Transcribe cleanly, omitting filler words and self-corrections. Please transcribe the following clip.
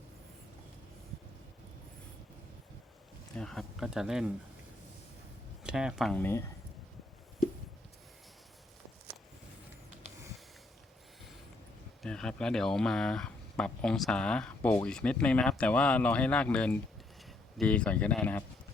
นะครับ ก็จะเล่น แค่ฝั่งนี้ นะครับ แล้วเดี๋ยวมาปรับองศาปลูกอีกนิดนึงนะครับ แต่ว่ารอให้รากเดิน ดีก่อนก็ได้นะครับ